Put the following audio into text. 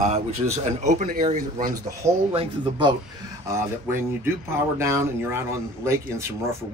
Which is an open area that runs the whole length of the boat, that when you do power down and you're out on the lake in some rougher